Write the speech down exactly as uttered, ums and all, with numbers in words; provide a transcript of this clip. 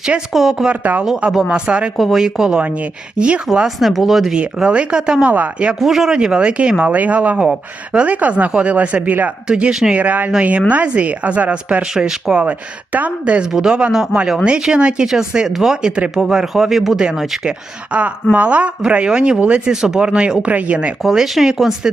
Чеського кварталу або Масарикової колонії. Їх, власне, було дві – велика та мала, як в Ужгороді великий і малий Галагов. Велика знаходилася біля тодішньої реальної гімназії, а зараз першої школи, там, де збудовано мальовничі на ті часи дво- і триповерхові будиночки, а мала в районі вулиці Соборної України, колишньої Конституції.